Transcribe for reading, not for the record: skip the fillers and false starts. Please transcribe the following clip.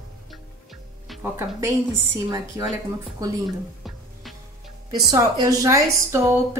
Foca bem de cima aqui, olha como ficou lindo. Pessoal, eu já estou